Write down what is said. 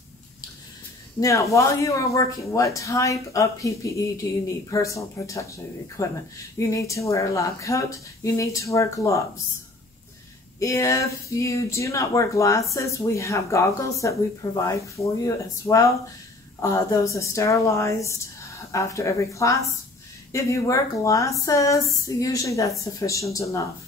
Now, while you are working, what type of PPE do you need? Personal protective equipment. You need to wear a lab coat. You need to wear gloves. If you do not wear glasses, we have goggles that we provide for you as well. Those are sterilized after every class. If you wear glasses, usually that's sufficient enough.